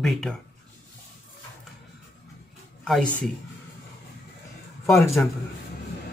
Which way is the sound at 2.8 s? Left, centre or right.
Centre.